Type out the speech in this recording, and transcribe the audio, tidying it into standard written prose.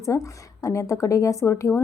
आणि आता कडे गॅसवर ठेवून.